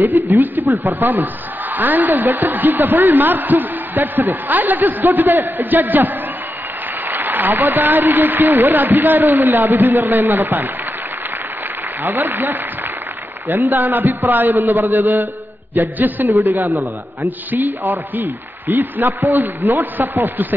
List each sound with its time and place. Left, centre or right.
0.2 s a man's voice: right
12.0 s a man's voice: right
16.3 s a man's voice: right